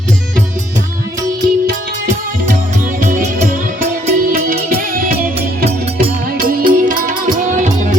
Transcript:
તાળી પાડો તો મારી માતની રે, તાળી ના હોય.